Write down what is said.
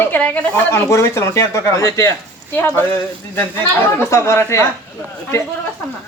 On করে বেচলাম, টিয়ার দরকার আমার। ওই যে টিয়া। টিয়া। দেন, টিয়া। কুস্তা করা টিয়া। আমি গরু বেচতাম না।